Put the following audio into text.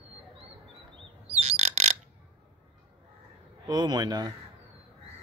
ও ময়না।